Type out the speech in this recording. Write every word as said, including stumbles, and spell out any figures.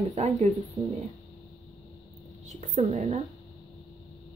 Güzel gözüksün diye. Şu kısımlarına.